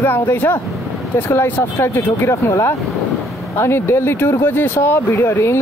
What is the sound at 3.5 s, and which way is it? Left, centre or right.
Speech, left.